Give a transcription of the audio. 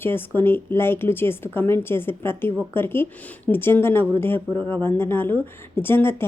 చేసుకొని లైక్లు చేస్తూ కమెంట్ చేసే ప్రతి ఒక్కరికి నిజంగా నా హృదయపూర్వక వందనాలు. నిజంగా.